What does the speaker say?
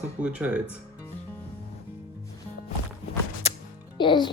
Виходить. Я.